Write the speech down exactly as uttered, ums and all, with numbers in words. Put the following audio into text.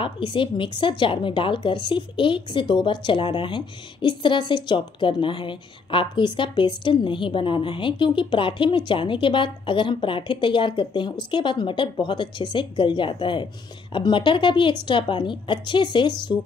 आप इसे mixer jar में डालकर सिर्फ एक से दो बार चलाना है, इस तरह से चॉप्ड करना है। आपको इसका पेस्ट नहीं बनाना है, क्योंकि पराठे में जाने के बाद अगर हम पराठे तैयार करते हैं उसके बाद मटर बहुत अच्छे से गल जाता है। अब मटर का भी एक्स्ट्रा पानी अच्छे से सूख।